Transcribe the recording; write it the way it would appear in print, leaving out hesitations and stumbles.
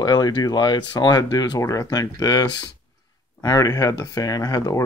LED lights. All I had to do was order, I think, this. I already had the fan. I had to order